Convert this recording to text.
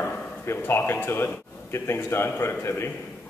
To be able to talk into it, get things done, productivity.